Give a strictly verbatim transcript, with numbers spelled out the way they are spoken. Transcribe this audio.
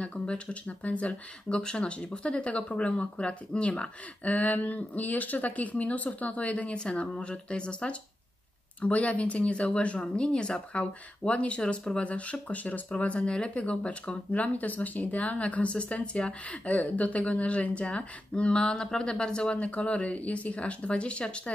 Na gąbeczkę czy na pędzel go przenosić, bo wtedy tego problemu akurat nie ma. I jeszcze takich minusów to, no to jedynie cena może tutaj zostać, bo ja więcej nie zauważyłam. Mnie nie zapchał, ładnie się rozprowadza, szybko się rozprowadza, najlepiej gąbeczką. Dla mnie to jest właśnie idealna konsystencja do tego narzędzia. Ma naprawdę bardzo ładne kolory, jest ich aż dwadzieścia cztery.